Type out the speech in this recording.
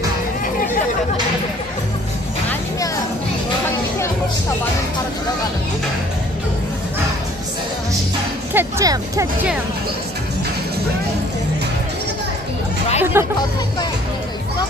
아니면 거기서 많은 바로 들어가는. Cat jam, cat jam. Ride를 더 탈 거야? 있는 거 있어?